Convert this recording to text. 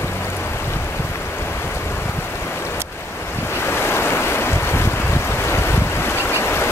(no speech)